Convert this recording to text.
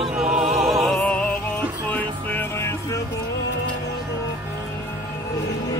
Слава Отцу и Сыну и Святому Духу.